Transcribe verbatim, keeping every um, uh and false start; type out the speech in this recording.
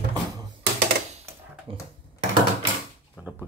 Pada.